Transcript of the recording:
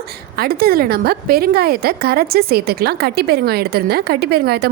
அடுத்ததில் நம்ம பெருங்காயத்தை கரைச்சி சேர்த்துக்கலாம். கட்டி பெருங்காயம் எடுத்திருந்தேன். கட்டி பெருங்காயத்தை